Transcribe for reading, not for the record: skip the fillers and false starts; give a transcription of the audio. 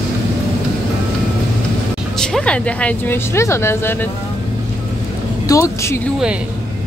چقدر حجمش رضا نظرت؟ 2 کیلوه.